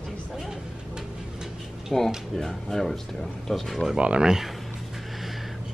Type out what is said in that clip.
Do you sell it? Well, yeah, I always do. It doesn't really bother me.